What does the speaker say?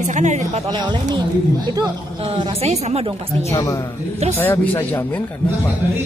Misalkan ada di tempat oleh-oleh nih, itu rasanya sama dong pastinya. Sama. Terus saya bisa jamin karena apa?